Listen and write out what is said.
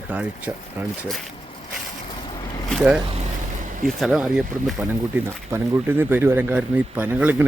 കാഴ്ച കാണിച്ചു തരാം. ഇത് ഈ സ്ഥലം അറിയപ്പെടുന്നത് പനംകുട്ടി എന്നാണ്. പനംകുട്ടി എന്ന് പേര് വരാൻ കാരണം ഈ പനകളിങ്ങനെ